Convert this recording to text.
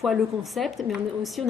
Le concept, mais aussi on